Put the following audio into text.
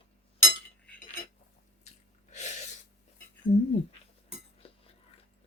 อืม